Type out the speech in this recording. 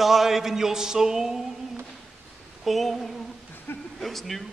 Alive in your soul. Oh, that was new.